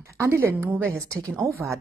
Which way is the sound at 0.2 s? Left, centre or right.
Right.